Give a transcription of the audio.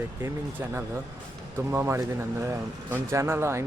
Gaming channel ತುಂಬ ಮಾಡಿದ್ದೀನಿ. ಅಂದರೆ ಒಂದು ಚಾನಲ್.